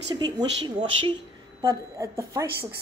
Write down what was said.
It's a bit wishy-washy, but the face looks